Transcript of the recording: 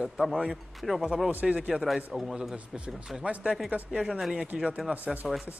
Tamanho. Eu já vou passar para vocês aqui atrás algumas outras especificações mais técnicas e a janelinha aqui já tendo acesso ao SSD.